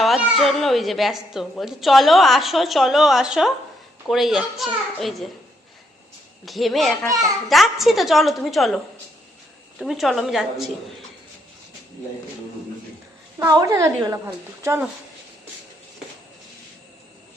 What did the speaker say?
যাওয়ার জন্য ওই যে ব্যস্ত, বলছে চলো আসো চলো আসো করেই যাচ্ছে। ওই যে ঘেমে একাকার। যাচ্ছি তো, চলো তুমি চলো, তুমি চলো, আমি যাচ্ছি। না ওটা দিও না ফালতু, চলো।